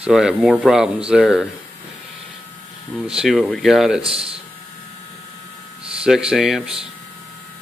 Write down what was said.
So I have more problems there. Let's see what we got. It's 6 amps.